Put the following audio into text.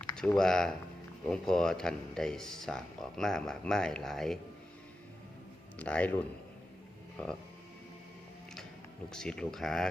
ถือว่าหลวงพ่อท่านได้สร้างออกมามากมายหลาย หลายรุ่น เพราะ ลูกศิษย์ลูกหา